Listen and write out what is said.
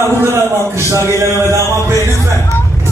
Bu kadar alkışlar gelelim damat bey lütfen.